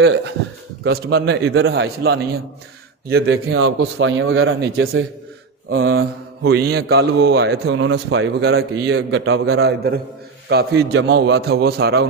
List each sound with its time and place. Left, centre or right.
0.8 s a man's voice: right
1.7 s a man's voice: right
3.5 s speech: right
6.4 s a man's voice: right
9.5 s a man's voice: right